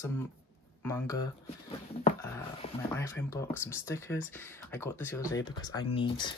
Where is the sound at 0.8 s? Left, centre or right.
Centre.